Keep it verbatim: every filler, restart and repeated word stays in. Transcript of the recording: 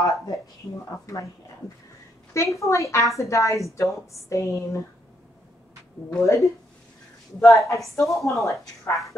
That came off my hand. Thankfully, acid dyes don't stain wood, but I still don't wanna like track